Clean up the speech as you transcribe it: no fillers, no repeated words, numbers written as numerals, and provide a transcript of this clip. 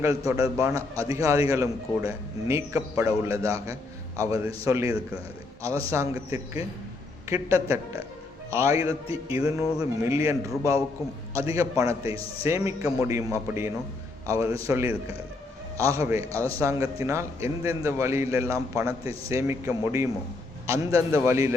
தொடர்பான அதிகாரிகளும் கூட நீக்கப்பட உள்ளதாக அவர் சொல்லியிருக்கிறார். அரசாங்கத்திற்கு கிட்டத்தட்ட 1200 மில்லியன் ரூபாவுக்கும் அதிக பணத்தை சேமிக்க முடியும் அப்படின்னு அவர் சொல்லியிருக்கிறார். ஆகவே அரசாங்கத்தினால் எந்தெந்த வழியிலெல்லாம் பணத்தை சேமிக்க முடியுமோ அந்தந்த வழியில.